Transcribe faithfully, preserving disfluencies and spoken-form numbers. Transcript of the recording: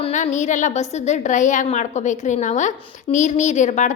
ಅವನ್ನ ನೀರೆಲ್ಲ ಬಸದು ಡ್ರೈ ಆಗಿ ಮಾಡ್ಕೋಬೇಕ್ರಿ ನಾವು. ನೀರು ನೀರು ಇರಬಾರ್ದು.